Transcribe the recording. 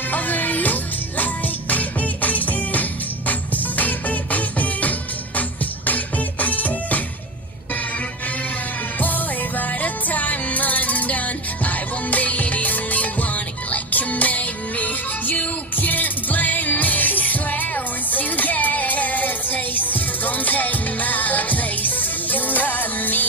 Over you like. Boy, by the time I'm done, I won't be the only one like you made me. You can't blame me. Swear once you get a taste, gon' take my place. You love me.